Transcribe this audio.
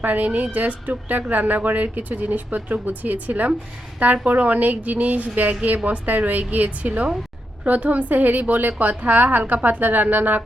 পারিনি, জাস্ট টুকটাক রান্নাঘরের কিছু জিনিসপত্র গুছিয়েছিলাম। তারপরও অনেক জিনিস ব্যাগে বস্তায় রয়ে গিয়েছিল। প্রথম সেহেরি বলে কথা, হালকা পাতলা রান্না না।